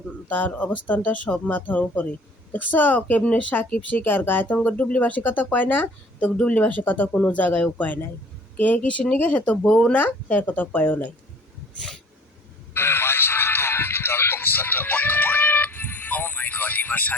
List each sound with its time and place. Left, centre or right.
0.3 s speech: left
12.7 s music: left